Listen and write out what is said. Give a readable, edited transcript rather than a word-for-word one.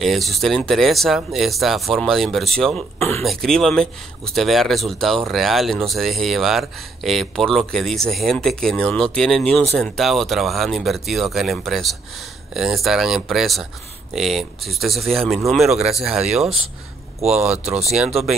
Si a usted le interesa esta forma de inversión, escríbame. Usted vea resultados reales, no se deje llevar por lo que dice gente que no tiene ni un centavo trabajando invertido acá en la empresa, en esta gran empresa. Si usted se fija en mis números, gracias a Dios, 420.